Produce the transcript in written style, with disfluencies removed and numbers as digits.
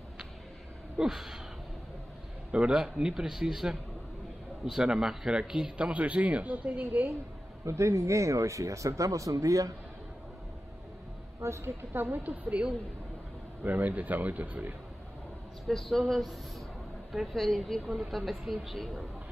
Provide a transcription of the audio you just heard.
Uf, la verdad, nem precisa usar a máscara aqui. Estamos sozinhos. Não tem ninguém? Não tem ninguém hoje. Acertamos um dia. Acho que aqui tá muito frio. Realmente está muito frio. As pessoas preferem vir quando tá mais quentinho.